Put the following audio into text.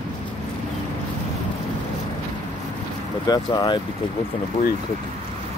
But that's all right because we're finna breed Cookie.